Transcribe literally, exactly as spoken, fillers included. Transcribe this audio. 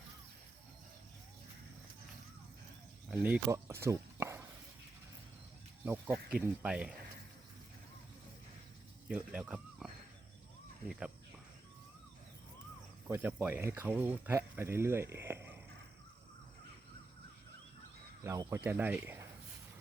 อันนี้ก็สุก นกก็กินไป เยอะแล้วครับ นี่ครับ ก็จะปล่อยให้เขาแทะไปเรื่อยๆ เราก็จะได้